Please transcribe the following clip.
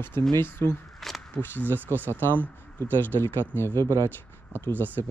W tym miejscu puścić ze skosa tam, tu też delikatnie wybrać, a tu zasypać.